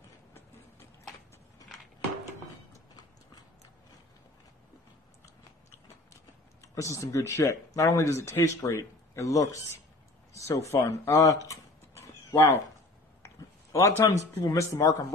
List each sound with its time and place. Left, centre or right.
6.6 s speech: left
13.7 s speech: left